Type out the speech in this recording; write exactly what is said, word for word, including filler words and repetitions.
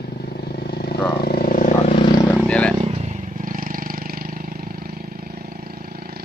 ก็ แบบนี้แหละ